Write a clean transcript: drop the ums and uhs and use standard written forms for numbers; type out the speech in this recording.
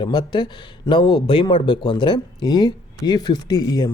ಮತ್ತು ನಾವು ಬೈ ಮಾಡಬೇಕು ಅಂದರೆ ಈ 50 EMA.